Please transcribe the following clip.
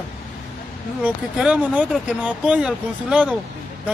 Lo que queremos nosotros es que nos apoye el consulado.